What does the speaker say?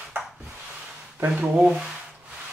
Pentru o